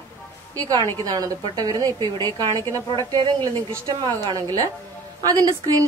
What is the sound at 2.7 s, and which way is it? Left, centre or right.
A woman's voice, right.